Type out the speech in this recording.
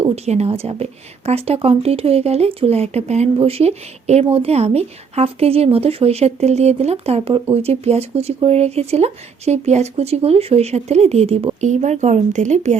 উঠিয়ে নেওয়া যাবে। কাজটা কমপ্লিট হয়ে গেলে চুলায় একটা প্যান বসিয়ে এর মধ্যে আমি হাফ কেজির মতো সরিষার তেল দিয়ে দিলাম। তারপর ওই যে পেঁয়াজ কুচি করে রেখেছিলাম সেই পেঁয়াজ কুচিগুলো সরিষার তেলে দিয়ে দিব। এইবার গরম তেলে পেঁয়াজ